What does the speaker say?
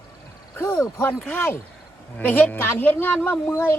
คือผ่อนคลาย ไปเฮ็ดการเฮ็ดงานมาเมื่อย